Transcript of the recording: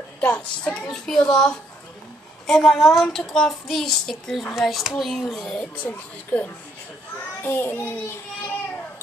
Got stickers peeled off. And my mom took off these stickers, but I still use it since it's good. And